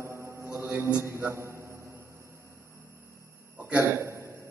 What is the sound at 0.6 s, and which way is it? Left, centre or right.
Mantra, right.